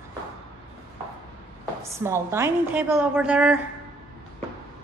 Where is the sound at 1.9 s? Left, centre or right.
Centre.